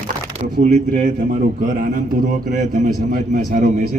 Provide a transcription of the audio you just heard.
પ્રફુલ્લિત રહે, તમારું ઘર આનંદપૂર્વક રહે, તમે સમાજમાં સારો મેસેજ.